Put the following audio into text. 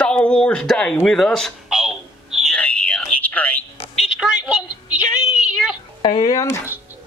Star Wars Day with us. Oh, yeah, it's great. It's great one. Yeah. And?